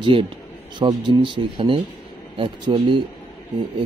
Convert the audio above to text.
Z সব জিনিস এখানে অ্যাকচুয়ালি।